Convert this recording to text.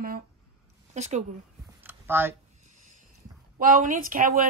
Out. Let's go, Guru. Bye. Well, we need to get where.